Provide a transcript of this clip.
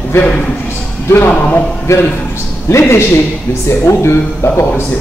Vers le fœtus, de la maman vers le fœtus. Les déchets, le CO2, d'accord, le